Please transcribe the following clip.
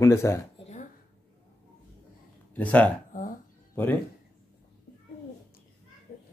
কোনটা সা? এটা সা। পরে।